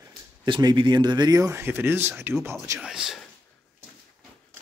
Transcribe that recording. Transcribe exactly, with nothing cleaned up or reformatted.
This may be the end of the video. If it is, I do apologize.